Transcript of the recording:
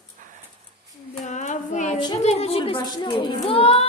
Да, видно. Бачимо Тут якась бульбашки. Вау!